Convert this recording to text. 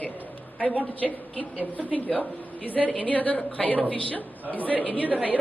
I want to check, keep everything here. Is there any other higher official? Is there any other higher